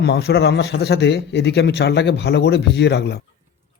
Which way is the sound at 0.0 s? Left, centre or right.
Left.